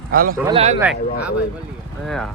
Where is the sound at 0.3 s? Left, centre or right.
Centre.